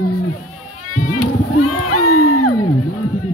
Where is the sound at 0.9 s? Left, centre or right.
Left.